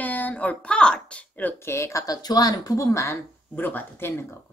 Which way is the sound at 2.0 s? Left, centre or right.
Left.